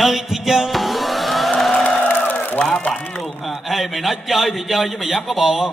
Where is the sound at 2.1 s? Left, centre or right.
Left.